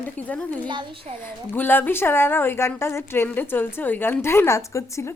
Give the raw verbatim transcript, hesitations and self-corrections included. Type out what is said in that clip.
কি জানো দিদি? গুলাবি সারারা, ওই গানটা যে ট্রেন্ডে চলছে, ওই গানটাই নাচ করছিল।